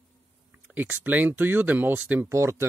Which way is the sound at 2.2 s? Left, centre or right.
Right.